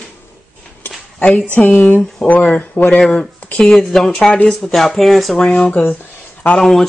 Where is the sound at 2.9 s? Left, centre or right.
Centre.